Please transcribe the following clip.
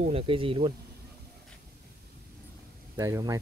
Là cây gì luôn. Đây hôm nay.